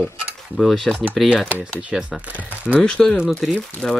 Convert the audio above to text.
Было сейчас неприятно, если честно. Ну и что же внутри? Давай.